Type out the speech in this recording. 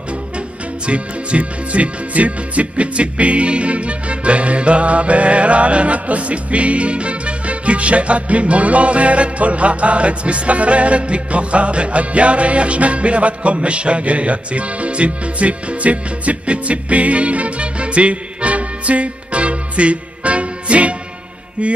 ציפ ציפ ציפ ציפ ציפי ציפי, לדבר אל נא תוסיפי, כי כשאת ממול עוברת כל הארץ מסתחררת, מכוכב ועד ירח שמך בלבד כה משגע. ציפ ציפ ציפ ציפ ציפי ציפי, ציפ ציפ ציפ ציפ.